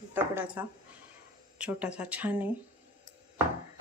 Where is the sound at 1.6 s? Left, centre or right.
Centre.